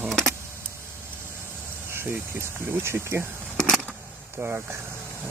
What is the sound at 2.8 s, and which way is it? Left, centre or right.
Speech, right.